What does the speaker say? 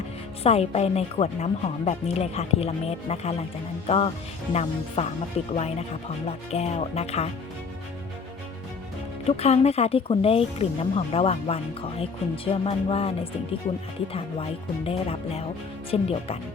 ใส่ไปในขวดน้ำหอมแบบนี้เลยค่ะทีละเม็ดนะคะ หลังจากนั้นก็นำฝามาปิดไว้นะคะ พร้อมหลอดแก้วนะคะ ทุกครั้งนะคะที่คุณได้กลิ่นน้ำหอมระหว่างวัน ขอให้คุณเชื่อมั่นว่าในสิ่งที่คุณอธิษฐานไว้คุณได้รับแล้ว เช่นเดียวกัน